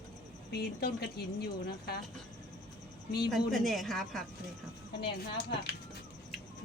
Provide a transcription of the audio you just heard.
ปีนต้นกระถินอยู่นะคะ มีบุญ แผนกหาผักเลยครับ แผนกหาผัก